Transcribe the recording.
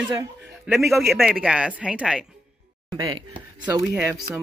Let me go get baby, guys. Hang tight. I'm back. So we have some.